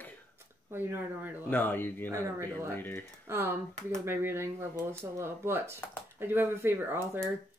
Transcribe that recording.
Well, you know I don't read a lot. No, you're not a big reader. Because my reading level is so low. But I do have a favorite author.